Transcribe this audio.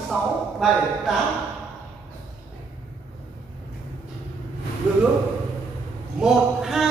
6, 7, 8. Ngược hướng. 1, 2.